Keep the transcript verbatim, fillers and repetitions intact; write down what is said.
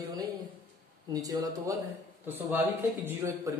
Zero नहीं है, नीचे वाला तो वन है, तो स्वाभाविक है कि जीरो एक।